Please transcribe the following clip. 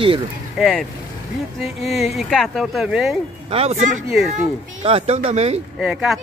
Dinheiro. É, Pix e cartão também. Ah, você e dinheiro, sim. Cartão também? É, cartão.